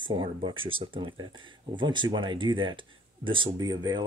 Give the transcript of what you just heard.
400 bucks or something like that. Eventually, when I do that, this will be available.